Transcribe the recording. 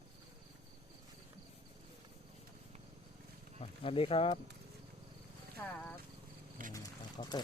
สวัสดีครับ ครับ ขอเปิด